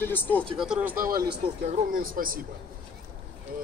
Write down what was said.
Листовки, которые раздавали листовки, огромное им спасибо.